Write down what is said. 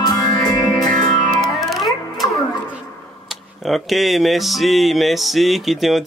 Ok, mèsi, mèsi. Kite yon.